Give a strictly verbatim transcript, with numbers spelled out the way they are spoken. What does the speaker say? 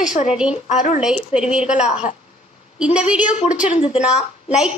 அருளை பெறுவீர்களாக. இந்த வீடியோ பிடிச்சிருந்ததுன்னா லைக்.